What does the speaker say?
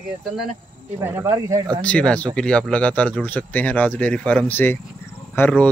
अच्छी भैंसों के लिए आप लगातार जुड़ सकते हैं राज डेयरी फार्म से। हर रोज।